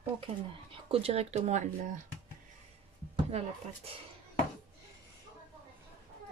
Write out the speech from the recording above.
وكنحكو directement على la pâte.